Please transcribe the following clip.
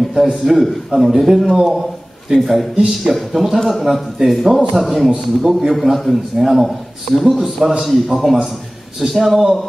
に対するレベルのというか意識がとても高くなっていて、どの作品もすごく良くなってるんですね。すごく素晴らしいパフォーマンス。そして。